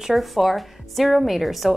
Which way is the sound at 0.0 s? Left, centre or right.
Centre.